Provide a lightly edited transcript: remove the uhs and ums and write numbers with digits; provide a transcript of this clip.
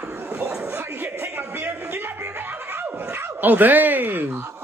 You can't take my beer. Get my beer back. Ow, ow. Oh, dang.